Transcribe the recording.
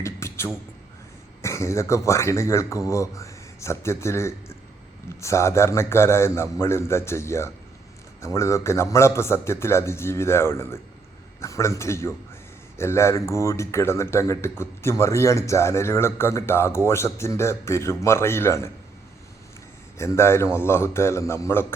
പീഡിപ്പിച്ചു. ഇതൊക്കെ പറയുന്നത് കേൾക്കുമ്പോൾ സത്യത്തിൽ സാധാരണക്കാരായ നമ്മളെന്താ ചെയ്യുക? നമ്മളിതൊക്കെ നമ്മളപ്പോൾ സത്യത്തിൽ അതിജീവിതമാവണത്. നമ്മളെന്ത് ചെയ്യും? എല്ലാവരും കൂടി കിടന്നിട്ട് അങ്ങോട്ട് കുത്തിമറിയാണ്. ചാനലുകളൊക്കെ അങ്ങോട്ട് ആഘോഷത്തിന്റെ പെരുമറയിലാണ്. എന്തായാലും അള്ളാഹു തആല നമ്മളൊക്കെ.